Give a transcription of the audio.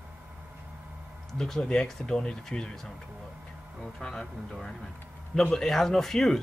Looks like the exit door needs a fuse of its own to work. Well, we're trying to open the door anyway. No, but it has no fuse.